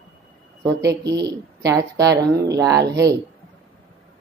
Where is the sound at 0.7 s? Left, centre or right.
Centre.